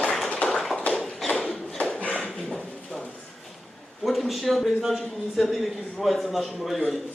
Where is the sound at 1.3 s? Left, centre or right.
Left.